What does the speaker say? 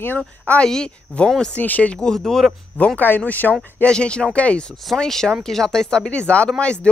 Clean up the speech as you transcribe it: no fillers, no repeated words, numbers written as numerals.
Aí vão se encher de gordura, vão cair no chão e a gente não quer isso. Só enxame que já está estabilizado, mas deu.